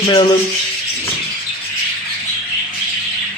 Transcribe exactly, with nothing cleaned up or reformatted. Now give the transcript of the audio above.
Unutmayalım.